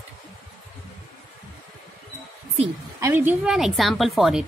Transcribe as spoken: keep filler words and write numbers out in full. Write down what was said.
See, I will give you an example for it.